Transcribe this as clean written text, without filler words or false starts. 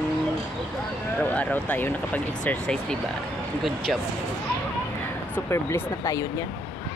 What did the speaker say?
Araw-araw tayo nakapag-exercise, diba? Good job. Super blessed na tayo niyan.